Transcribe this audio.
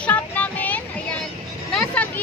Shop namin, ayan, nasa